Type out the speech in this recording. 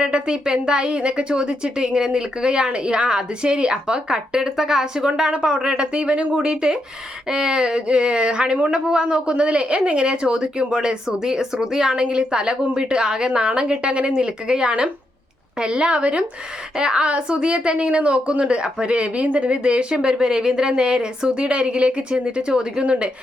ഏട്ടത്തി ഇപ്പൊ എന്തായി എന്നൊക്കെ ചോദിച്ചിട്ട് ഇങ്ങനെ നിൽക്കുകയാണ്. ആ അത് ശരി, അപ്പൊ കട്ടെടുത്ത കാശ് കൊണ്ടാണ് പൗഡർ ഏട്ടത്തി ഇവനും കൂടിയിട്ട് ഹണിമൂണിന് പോവാൻ നോക്കുന്നതിലെ എന്നിങ്ങനെ ചോദിക്കുമ്പോൾ ശ്രുതി ആണെങ്കിൽ തല കുമ്പിട്ട് ആകെ നാണം കെട്ട് അങ്ങനെ നിൽക്കുകയാണ്. എല്ലാവരും ശ്രുതിയെ തന്നെ ഇങ്ങനെ നോക്കുന്നുണ്ട്. അപ്പൊ രവീന്ദ്രന് ദേഷ്യം വരുമ്പോ രവീന്ദ്രൻ നേരെ ശ്രുതിയുടെ അരികിലേക്ക് ചെന്നിട്ട് ചോദിക്കുന്നുണ്ട്,